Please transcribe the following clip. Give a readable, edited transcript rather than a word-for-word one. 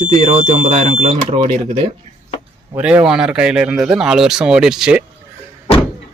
29,000 kilometre ஓடி இருக்குது. ஒரே ஓனர் கையில் இருந்தது. 4 வருஷம் ஓடிருச்சு.